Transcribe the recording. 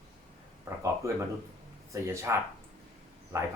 ประกอบด้วยมนุษยชาติ หลาย